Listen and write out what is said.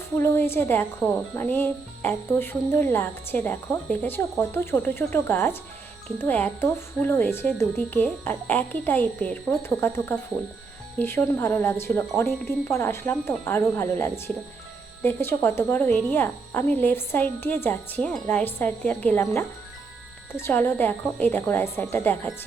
ফুল হয়েছে দেখো, মানে এত সুন্দর লাগছে দেখো, দেখেছো কত ছোট ছোট গাছ, কিন্তু এত ফুল হয়েছে দুদিকে, আর একই টাইপের পুরো থোকা থোকা ফুল, ভীষণ ভালো লাগছিল। অনেক দিন পর আসলাম তো আরও ভালো লাগছিল। দেখেছো কত বড় এরিয়া। আমি লেফট সাইড দিয়ে যাচ্ছি, হ্যাঁ, রাইট সাইড দিয়ে আর গেলাম না। তো চলো দেখো, এই দেখো রাইট সাইডটা দেখাচ্ছি।